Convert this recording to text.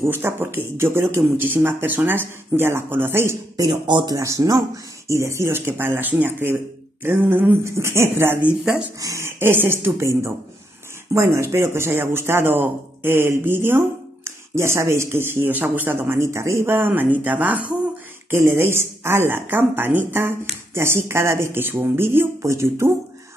Gusta porque yo creo que muchísimas personas ya las conocéis, pero otras no. Y deciros que para las uñas quebradizas es estupendo. Bueno, espero que os haya gustado el vídeo. Ya sabéis que si os ha gustado, manita arriba, manita abajo, que le deis a la campanita y así cada vez que subo un vídeo, pues YouTube